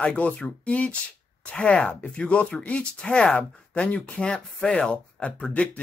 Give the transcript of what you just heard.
I go through each tab. If you go through each tab, then you can't fail at predicting.